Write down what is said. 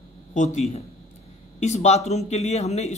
होती है। इस बाथरूम के लिए हमने।